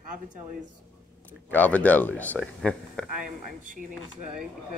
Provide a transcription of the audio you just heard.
Cavatelli's. Cavatelli, say. I'm cheating today because.